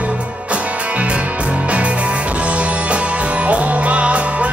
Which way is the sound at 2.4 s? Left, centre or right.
Right.